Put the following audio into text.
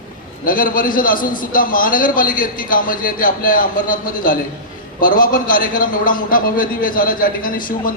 नगर परिषद असून सुद्धा महानगरपालिकेत ती कामं जी आहेत ते आपल्या अंबरनाथमध्ये झाले. परवा पण कार्यक्रम एवढा मोठा भव्य दिव्य झाला, ज्या ठिकाणी शिवमंदिर.